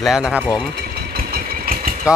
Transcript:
แล้วนะครับผม